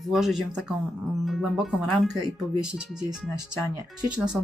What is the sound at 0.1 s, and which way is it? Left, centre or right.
Speech, centre.